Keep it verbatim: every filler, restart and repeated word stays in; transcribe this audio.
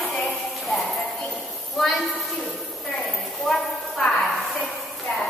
Six, seven, eight. One, two, three, four, five, six, seven.